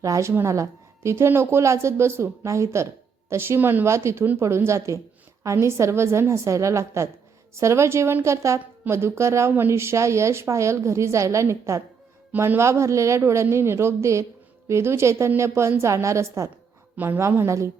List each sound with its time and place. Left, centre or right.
0.0 s speech: right